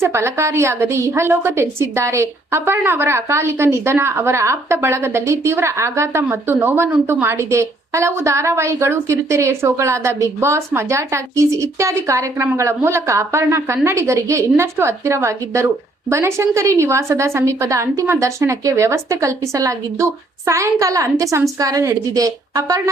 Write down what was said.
ಫಲಕಾರಿಯಾಗದೆ ಇಹಲೋಕ ತ್ಯಜಿಸಿದ್ದಾರೆ. ಅಪರ್ಣ ಅವರ ಅಕಾಲಿಕ ನಿಧನ ಅವರ ಆಪ್ತ ಬಳಗದಲ್ಲಿ ತೀವ್ರ ಆಘಾತ ಮತ್ತು ನೋವನ್ನುಂಟು ಮಾಡಿದೆ. ಹಲವು ಧಾರಾವಾಹಿಗಳು, ಕಿರುತೆರೆಯ ಶೋಗಳಾದ ಬಿಗ್ ಬಾಸ್, ಮಜಾ ಟಾಕೀಸ್ ಇತ್ಯಾದಿ ಕಾರ್ಯಕ್ರಮಗಳ ಮೂಲಕ ಅಪರ್ಣ ಕನ್ನಡಿಗರಿಗೆ ಇನ್ನಷ್ಟು ಹತ್ತಿರವಾಗಿದ್ದರು. ಬನಶಂಕರಿ ನಿವಾಸದ ಸಮೀಪದ ಅಂತಿಮ ದರ್ಶನಕ್ಕೆ ವ್ಯವಸ್ಥೆ ಕಲ್ಪಿಸಲಾಗಿದ್ದು, ಸಾಯಂಕಾಲ ಅಂತ್ಯ ಸಂಸ್ಕಾರ ನಡೆದಿದೆ. ಅಪರ್ಣ.